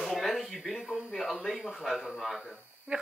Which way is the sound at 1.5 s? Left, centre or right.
Right.